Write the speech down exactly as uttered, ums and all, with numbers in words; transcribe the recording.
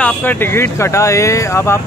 आपका टिकट कटा है, अब आप।